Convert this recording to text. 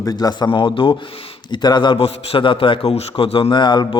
być dla samochodu. I teraz albo sprzeda to jako uszkodzone, albo